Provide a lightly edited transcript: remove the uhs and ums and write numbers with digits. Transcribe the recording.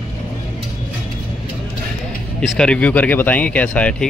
इसका रिव्यू करके बताएंगे कैसा है, ठीक।